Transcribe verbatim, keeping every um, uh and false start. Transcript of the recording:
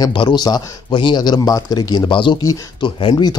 हैं भरोसा। वहीं अगर हम बात करें गेंदबाजों की तो हेनरी।